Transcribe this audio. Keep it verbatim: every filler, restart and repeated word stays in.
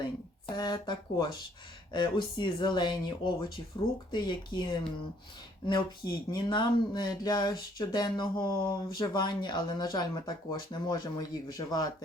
Це також е, усі зелені овочі, фрукти, які м, необхідні нам е, для щоденного вживання, але, на жаль, ми також не можемо їх вживати.